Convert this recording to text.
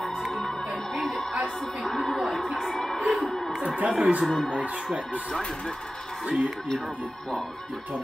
So you go down round it. I actually think, you know what, it takes. The Cadbury's are owned by Schweppes. The Deinonychus So you turn.